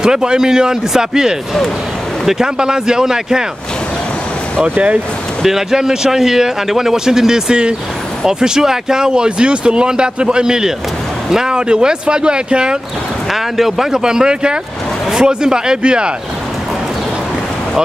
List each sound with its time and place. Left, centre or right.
0.0 s speech: centre
4.6 s speech: right
5.4 s speech: centre
13.3 s speech: centre